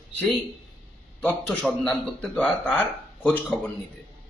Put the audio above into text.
সেই তথ্য সন্ধান করতে, তো তার খোঁজ খবর নিতে।